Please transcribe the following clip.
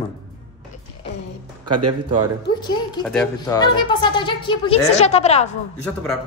É. Cadê a Vitória? Por quê? Cadê a Vitória? Ela veio passar a tarde aqui. Por que que você já tá bravo? Eu já tô bravo.